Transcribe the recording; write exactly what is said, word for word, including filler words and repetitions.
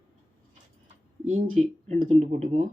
இஞ்சி ரெண்டு துண்டு போட்டுக்குவோம்.